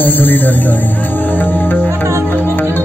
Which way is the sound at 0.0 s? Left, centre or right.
Left.